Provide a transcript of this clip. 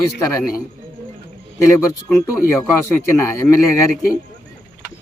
ఇస్తారని తెలియపరుచుకుంటూ ఈ అవకాశం ఇచ్చిన ఎమ్మెల్యే గారికి.